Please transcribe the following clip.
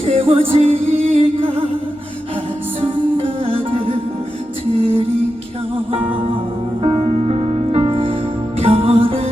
채워질까 한숨 가득 들이켜.